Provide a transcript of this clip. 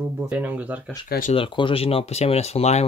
Rūbų, treningus, dar kažką, čia dar kožą žinoma pasiėmiau, nes filmavimą.